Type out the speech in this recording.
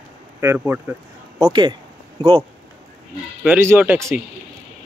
Airport पे। Okay, go. Where is your taxi?